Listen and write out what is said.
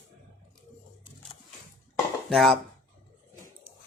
นะครับ